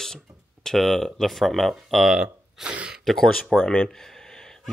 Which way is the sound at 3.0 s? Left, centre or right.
Centre.